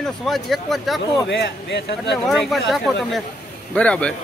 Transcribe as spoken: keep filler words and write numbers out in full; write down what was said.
એનો સ્વાદ એકવાર ચાખો એટલે વારંવાર ચાખો તમે. બરાબર.